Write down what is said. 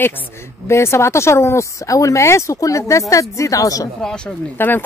X ب 17 ونص أول مقاس، وكل الدسته تزيد 10. 10 جنيه. تمام.